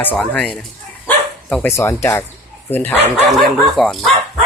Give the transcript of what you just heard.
สอนให้นะครับ ต้องไปสอนจากพื้นฐานการเรียนรู้ก่อนนะครับ